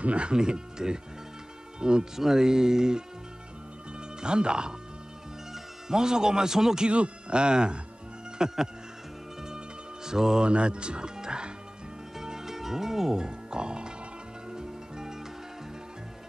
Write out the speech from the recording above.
何って、つまり。なんだ、まさかお前その傷。ああ、そうなっちまった。そうか。